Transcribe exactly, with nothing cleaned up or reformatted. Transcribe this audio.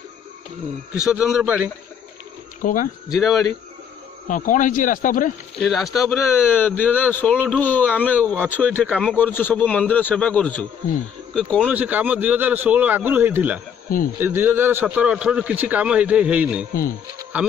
କିଶୋର ଚନ୍ଦ୍ର ପାଢ଼ୀ। କୋଉ ଗାଁ? ଜିରାବାଡ଼ି। ହଁ, କ'ଣ ହେଇଛି ଏ ରାସ୍ତା ଉପରେ? ଏ ରାସ୍ତା ଉପରେ ଦୁଇ ହଜାର ଷୋହଳଠୁ ଆମେ ଅଛୁ ଏଠି, କାମ କରୁଛୁ, ସବୁ ମନ୍ଦିର ସେବା କରୁଛୁ। କୌଣସି କାମ ଦୁଇ ହଜାର ଷୋହଳ ଆଗରୁ ହେଇଥିଲା, ଏ ଦୁଇ ହଜାର ସତର ଅଠରରୁ କିଛି କାମ ହେଇଠି ହେଇନି। ଆମେ।